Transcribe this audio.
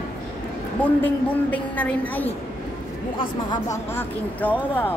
Bunding-bunding na rin ay. Bukas mahaba ang aking toro.